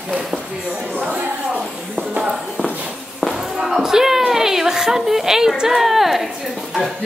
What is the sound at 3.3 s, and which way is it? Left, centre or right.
A woman's voice, centre.